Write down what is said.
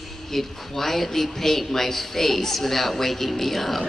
He'd quietly paint my face without waking me up.